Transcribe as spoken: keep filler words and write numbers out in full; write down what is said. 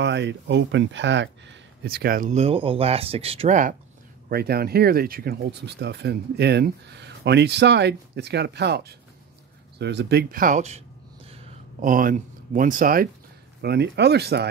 Wide open pack. It's got a little elastic strap right down here that you can hold some stuff in. in. On each side, it's got a pouch. So there's a big pouch on one side, but on the other side,